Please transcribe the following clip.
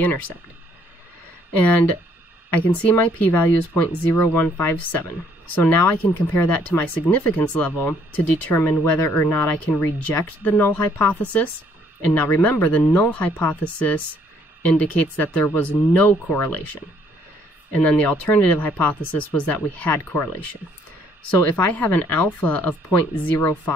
Intercept. And I can see my p-value is 0.0157. So now I can compare that to my significance level to determine whether or not I can reject the null hypothesis. And now remember, the null hypothesis indicates that there was no correlation. And then the alternative hypothesis was that we had correlation. So if I have an alpha of 0.05,